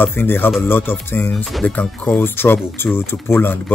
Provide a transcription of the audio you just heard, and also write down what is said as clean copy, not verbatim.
I think they have a lot of things that can cause trouble to Poland.